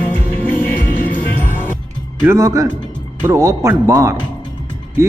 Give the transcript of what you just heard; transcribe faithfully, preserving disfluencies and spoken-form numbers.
ഇത് നോക്ക്, ഒരു ഓപ്പൺ ബാർ. ഈ.